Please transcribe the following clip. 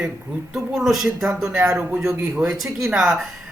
গুরুত্বপূর্ণ সিদ্ধান্ত নেওয়ার উপযোগী হয়েছে কি না।